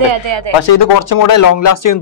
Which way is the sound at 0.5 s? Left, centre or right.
Left.